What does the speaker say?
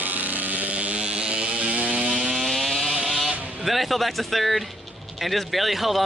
Then I fell back to third and just barely held on.